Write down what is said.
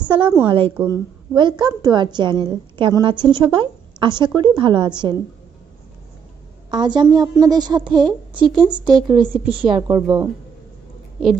আসসালামু আলাইকুম, welcome to our channel. কেমন আছেন সবাই? আশা করি ভালো আছেন। আজ আমি আপনাদের সাথে chicken stake recipe share করব। এর